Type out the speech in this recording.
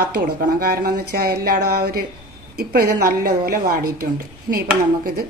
കൊടുക്കണം. കാരണം എന്ന് വെച്ചാൽ എല്ലായിടും ആ ഒരു ഇപ്പം ഇത് നല്ലതുപോലെ വാടിയിട്ടുണ്ട്. ഇനിയിപ്പം നമുക്കിത്